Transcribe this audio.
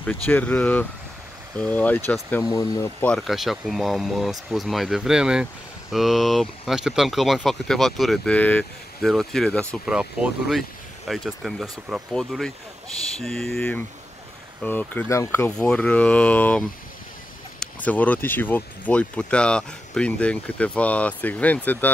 Pe cer. Aici suntem în parc, așa cum am spus mai devreme. Așteptam că mai fac câteva ture de rotire deasupra podului. Aici suntem deasupra podului și credeam că se vor roti și voi putea prinde în câteva secvențe, dar